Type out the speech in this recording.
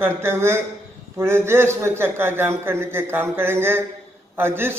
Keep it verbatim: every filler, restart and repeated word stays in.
करते हुए पूरे देश में चक्का जाम करने के काम करेंगे। और जिस।